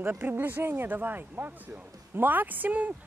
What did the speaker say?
Да приближение давай. Максимум. Максимум?